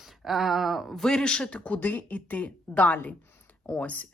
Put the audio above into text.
Вирішити, куди йти далі. Ось.